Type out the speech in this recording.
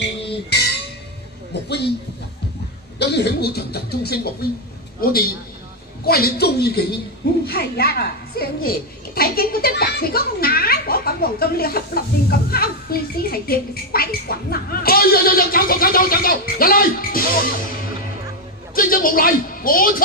莫非有啲響會層層鐘聲？莫非我哋乖你中意佢？唔係啊，相爺，睇見嗰隻白蛇嗰個眼火咁黃咁亮，合立亂咁敲，意思係叫快啲滾啊！哎呀呀呀！走走走走走走，嚟嚟，真正無禮，我。